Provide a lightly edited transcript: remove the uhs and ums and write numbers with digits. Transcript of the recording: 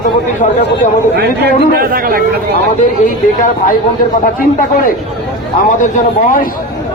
অন্তর্বর্তী সরকার প্রতি আমাদের বিনীত অনুরোধ, আমাদের এই বেকার ভাই বোনদের কথা চিন্তা করে আমাদের জন্য বয়স।